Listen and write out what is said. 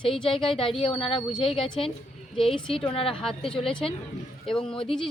সেই জায়গায় দাঁড়িয়ে ওনারা বুঝেই গেছেন যে এই সিট ওনারা হারতে চলেছেন এবং মোদিজি।